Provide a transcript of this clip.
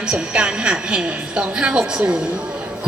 สงกรานต์หาดแห่ 2560